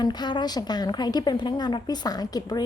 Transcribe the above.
ข้าราชการใครที่เป็นพนักงานรัฐวิสาหกิจบริ